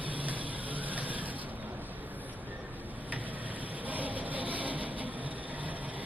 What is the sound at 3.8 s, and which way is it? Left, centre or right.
Vehicle, right.